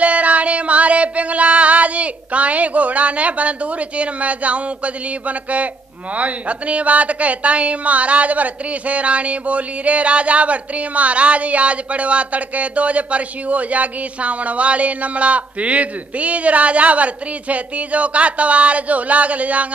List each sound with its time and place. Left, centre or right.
0.0 s music: right
6.1 s speech: right